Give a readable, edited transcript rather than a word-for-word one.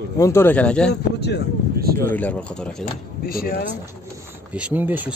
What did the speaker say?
14 ekan aka. Ko'ringlar bir qator akalar. 5,5. 5500.